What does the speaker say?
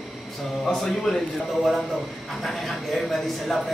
So, Oh, so you wouldn't just Ando volando, andan en jangueo y me dicen la.